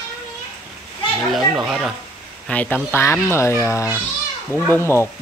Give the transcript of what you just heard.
Nó lớn rồi hết rồi. 288 rồi, 441.